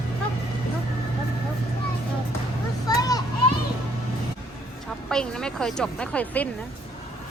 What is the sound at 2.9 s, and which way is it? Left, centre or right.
Children playing, centre.